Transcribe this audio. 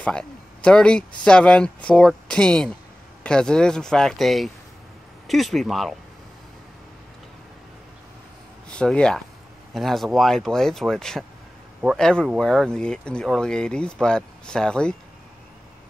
3714, because it is in fact a two-speed model. So yeah, it has the wide blades, which were everywhere in the early 80s, but sadly,